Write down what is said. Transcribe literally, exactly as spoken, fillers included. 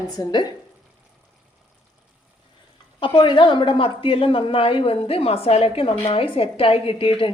ഉണ്ട്. അപ്പോൾ ഇതാ നമ്മുടെ മത്തിയെല്ലാം നന്നായി വെന്ത് മസാലയൊക്കെ നന്നായി സെറ്റായി കിട്ടിയിട്ടുണ്ട്.